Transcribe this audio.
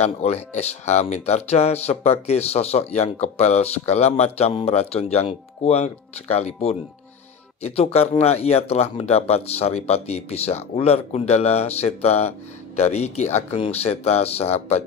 Oleh SH Mintardja sebagai sosok yang kebal segala macam racun yang kuat sekalipun. Itu karena ia telah mendapat saripati bisa ular Gundala Seta dari Ki Ageng Seta, sahabat.